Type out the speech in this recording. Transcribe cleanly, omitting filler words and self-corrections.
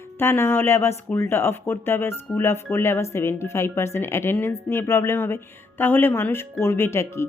তা না হলে আবার স্কুলটা অফ করতে হবে, স্কুল অফ করলে আবার 75% অ্যাটেন্ডেন্স নিয়ে প্রবলেম হবে। তাহলে মানুষ করবেটা কি?